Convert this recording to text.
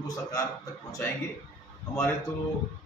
सरकार तक पहुंचाएंगे। हमारे तो।